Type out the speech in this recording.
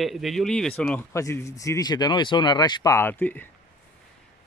Degli olivi sono quasi, si dice da noi, sono arraspati.